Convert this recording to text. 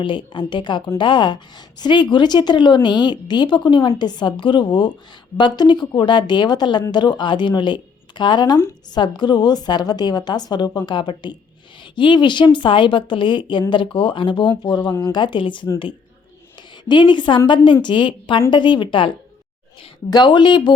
అంతేకాకుండా శ్రీ గురుచరిత్రలోని దీపకుని వంటి సద్గురువు భక్తునికి కూడా దేవతలందరూ ఆధీనులే. కారణం సద్గురువు సర్వదేవతా స్వరూపం కాబట్టి. ఈ విషయం సాయి భక్తులు ఎందరికో అనుభవపూర్వకంగా తెలిసింది. దీనికి సంబంధించి పండరి విఠాల్ గౌలీ.